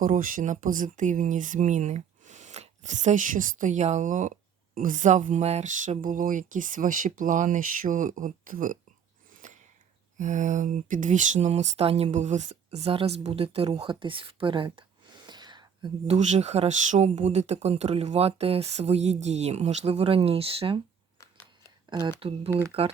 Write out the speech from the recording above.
Хороші, на позитивні зміни. Все, що стояло, завмерше було, якісь ваші плани, що от в підвішеному стані були, ви зараз будете рухатись вперед. Дуже хорошо будете контролювати свої дії. Можливо, раніше тут були карти.